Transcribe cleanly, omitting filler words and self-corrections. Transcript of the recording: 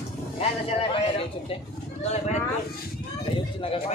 Yan, na siya lang bayad. YouTube te. Ito lang bayad ko. YouTube na.